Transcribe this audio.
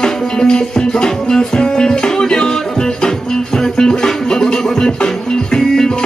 Junior.